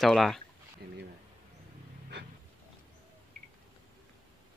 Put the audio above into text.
走啦。也没有。